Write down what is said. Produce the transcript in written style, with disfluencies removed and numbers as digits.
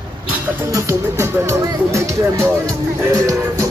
Katino fome tepele fome tembo.